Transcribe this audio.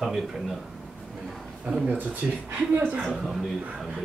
他没有 pregnant。没有，他都没有出去。还没有出去。 Normally I'm very.